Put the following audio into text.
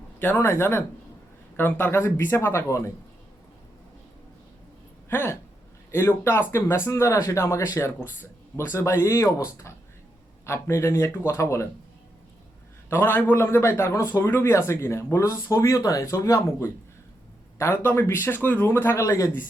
কেন নাই জানেন? কারণ তার কাছে ভিসা পাতা নেই। হ্যাঁ, এই লোকটা আজকে মেসেঞ্জারে সেটা আমাকে শেয়ার করছে, বলছে ভাই এই অবস্থা, আপনি এটা নিয়ে একটু কথা বলেন। তখন আমি বললাম যে ভাই তার কোনো ছবি টবি আছে কিনা? বললো যে ছবিও তো নাই, ছবি আমু কই, তাহলে তো আমি বিশ্বাস করি রুমে থাকার লেগে দিছি।